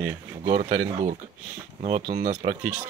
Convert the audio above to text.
В город Оренбург. Ну вот он у нас практически.